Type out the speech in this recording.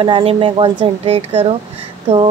बनाने में कंसंट्रेट करो। तो।